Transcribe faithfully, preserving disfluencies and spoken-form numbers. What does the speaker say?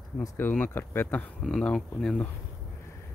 Nos quedó una carpeta cuando andábamos poniendo.